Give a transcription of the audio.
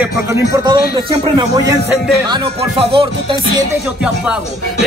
Porque no importa dónde, siempre me voy a encender. Mano, por favor, tú te enciendes, yo te apago.